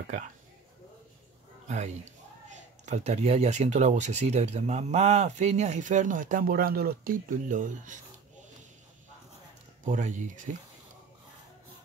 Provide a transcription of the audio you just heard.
Acá. Ahí. Faltaría, ya siento la vocecita, ahorita, mamá, Phineas y Ferb nos están borrando los títulos. Por allí, ¿sí?